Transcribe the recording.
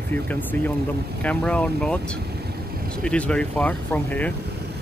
If you can see on the camera or not, so it is very far from here.